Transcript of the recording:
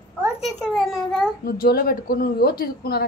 నువ్వు జోలో పెట్టుకో, నువ్వు ఎవరు తీసుకున్నారా?